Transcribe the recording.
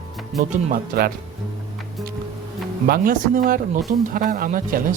নতুন মাত্রার। বাংলা সিনেমার নতুন ধারার আনার চ্যালেঞ্জ।